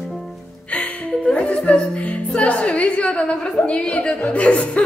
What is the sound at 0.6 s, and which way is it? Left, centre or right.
Speech, centre.